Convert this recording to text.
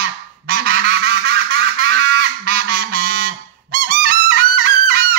(no speech)